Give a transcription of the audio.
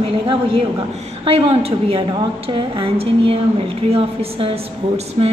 मिलेगा वो ये होगा, I want to be a doctor, engineer, military officer, sportsman.